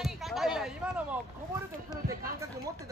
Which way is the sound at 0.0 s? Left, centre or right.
Centre.